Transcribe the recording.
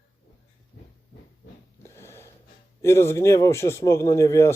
I rozgniewał się smok na niewiastę.